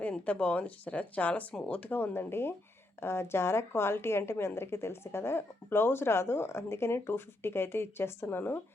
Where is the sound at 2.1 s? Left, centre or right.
Left.